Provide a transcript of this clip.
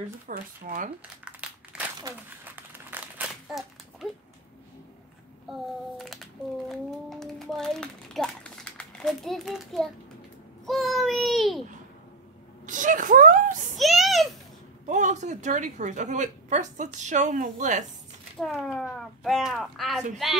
Here's the first one. Quick. Oh my gosh. But this is the Glory! She Cruz? Yes! Oh, it looks like a dirty Cruz. Okay, wait. First, let's show them the list. So